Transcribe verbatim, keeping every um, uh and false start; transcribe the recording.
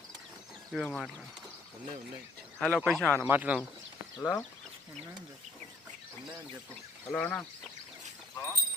ఇవే మాట్లాడు. ఉన్నాయి ఉన్నాయి. హలో, కొంచెం అన్న మాట్లాడము. హలో. ఉన్నాయని చెప్పు. హలో అన్నా.